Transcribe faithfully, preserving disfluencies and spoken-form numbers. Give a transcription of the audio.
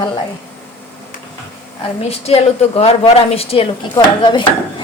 ভাল লাগে। আর মিষ্টি আলু তো ঘর ভরা মিষ্টি আলু, কি করা যাবে।